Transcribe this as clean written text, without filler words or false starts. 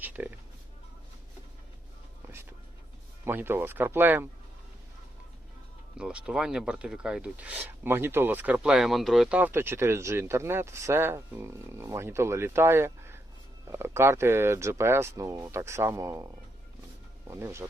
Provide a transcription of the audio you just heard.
Бачите, ось тут. Магнітола з CarPlay. Налаштування бортовика йдуть. Магнітола з CarPlay, Android Auto, 4G інтернет, все. Магнітола літає. Карти GPS, ну, так само вони вже.